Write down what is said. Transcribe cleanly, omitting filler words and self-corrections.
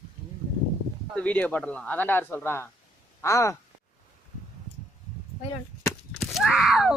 Video போட்டுடலாம். அதான்டா யார் சொல்றான். ஆ.